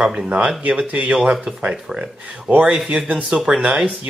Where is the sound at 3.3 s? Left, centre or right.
Centre.